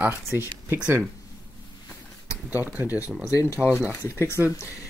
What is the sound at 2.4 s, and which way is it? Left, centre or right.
Speech, right.